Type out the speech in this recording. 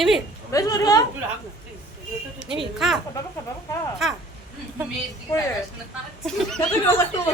নিবি? নিবি, খা খা।